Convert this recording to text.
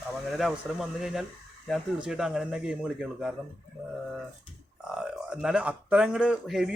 അപ്പോൾ അങ്ങനെ ഒരു അവസരം വന്നു കഴിഞ്ഞാൽ ഞാൻ തീർച്ചയായിട്ടും അങ്ങനെ തന്നെ ഗെയിം കളിക്കുകയുള്ളൂ. കാരണം എന്നാലും അത്ര അങ്ങോട്ട് ഹെവി.